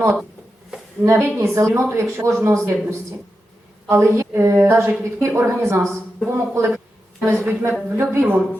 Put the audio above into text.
Не єдність за спільноту, якщо кожного з єдності. Але є залежить від організації, в любому колективі з людьми, в любому.